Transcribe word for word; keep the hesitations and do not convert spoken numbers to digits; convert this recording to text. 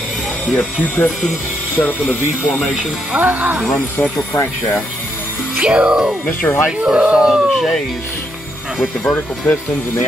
We have two pistons set up in a V formation to run the central crankshaft. Mister Heitzler saw the Shays with the vertical pistons and the